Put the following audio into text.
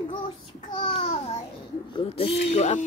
Go sky. Go up.